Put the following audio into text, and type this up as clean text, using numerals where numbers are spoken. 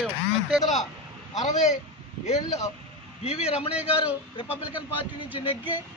అంతే 60 ఏళ్ళు బివి రమణయ్య గారు రిపబ్లికన్ పార్టీ నుంచి నెగ్గి.